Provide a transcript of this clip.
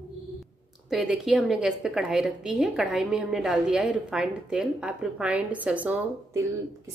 तो ये देखिए हमने गैस पे कढ़ाई रख दी है। कढ़ाई में हमने डाल दिया है रिफाइंड तेल। आप रिफाइंड सरसों तिल किसी